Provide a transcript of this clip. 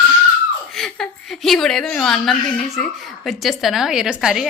ఇప్పుడైతే మేము అన్నం తినేసి వచ్చేస్తాను. ఈరోజు కర్రీ.